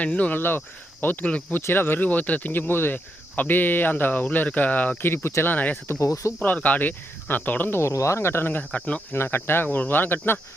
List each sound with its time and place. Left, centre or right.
0.0 s speech: left
0.3 s speech: left
2.5 s speech: left
3.3 s speech: left
5.1 s speech: left
5.5 s speech: left
5.9 s cricket: left
6.4 s speech: left
7.8 s speech: left
9.7 s speech: left